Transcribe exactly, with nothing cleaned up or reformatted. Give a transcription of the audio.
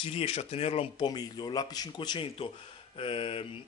Si riesce a tenerla un po' meglio. La P cinquecento ehm,